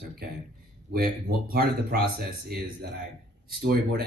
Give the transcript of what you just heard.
Okay. Where what part of the process is that I storyboard.